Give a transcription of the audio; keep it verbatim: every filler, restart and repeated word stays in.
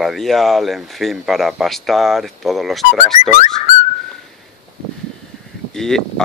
Radial, en fin, para pastar, todos los trastos. Y